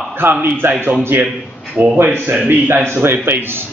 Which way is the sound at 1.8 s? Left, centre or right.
Right.